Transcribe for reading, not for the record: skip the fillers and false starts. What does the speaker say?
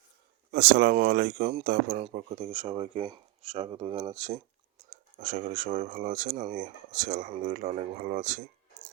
আসসালামু আলাইকুম, তারপরের পক্ষ থেকে সবাইকে স্বাগত জানাচ্ছি। আশা করি সবাই ভালো আছেন। আমি আছি আলহামদুলিল্লাহ অনেক ভালো আছি।